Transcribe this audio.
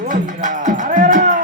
அரகரா.